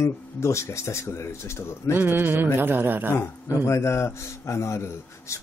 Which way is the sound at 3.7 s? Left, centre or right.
Left.